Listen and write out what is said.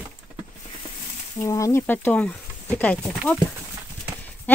Они потом, тікайте, оп.